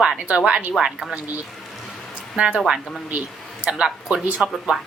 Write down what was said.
หวานจอยว่าอันนี้หวานกำลังดี น่าจะหวานกำลังดีสำหรับคนที่ชอบรสหวาน